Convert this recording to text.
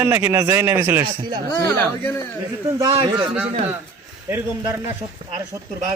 নাকি না যাই নেমে চলে আসছে? এরকম ধরেন না, আর 70 ভাগ।